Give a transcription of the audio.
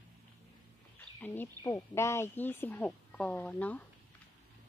อันนี้ปลูกได้26กอเนาะ